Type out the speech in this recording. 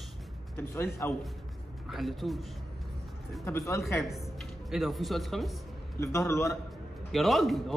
طب السؤال الأول. ما حلتوش. طب السؤال الخامس. إيه ده، هو في سؤال خامس؟ اللي في ظهر الورق. يا راجل.